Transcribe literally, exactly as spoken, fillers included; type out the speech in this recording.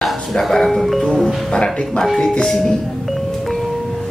Sudah barang tentu paradigma kritis ini.